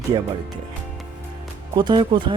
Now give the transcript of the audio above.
দিয়াবাড়িতে। কোথায় কোথায়?